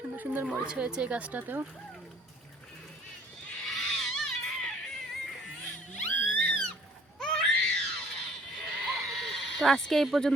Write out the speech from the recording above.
সুন্দর সুন্দর মরিচ হয়েছে এই গাছটাতেও। তো আজকে এই পর্যন্ত।